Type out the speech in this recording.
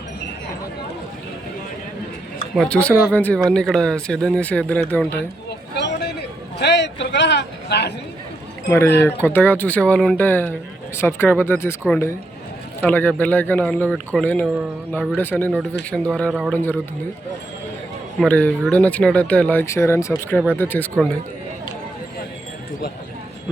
మరి చూస్తున్న ఫ్రెండ్స్, ఇవన్నీ ఇక్కడ సేద్యం చేసే ఎద్దులు అయితే ఉంటాయి. మరి కొత్తగా చూసే వాళ్ళు ఉంటే సబ్స్క్రైబ్ అయితే తీసుకోండి. అలాగే బెల్ ఐకాన్ ఆన్లో పెట్టుకోండి. నా వీడియోస్ అన్ని నోటిఫికేషన్ ద్వారా రావడం జరుగుతుంది. మరి వీడియో నచ్చినట్టయితే like, share and subscribe అయితే చేసుకోండి.